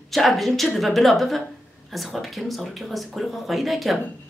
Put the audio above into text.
Çi ez bêjim çi dibe bila bibe, ez ê xwe bikenim zarokê xwe, ez ê kurê xwe xweyî derkevim.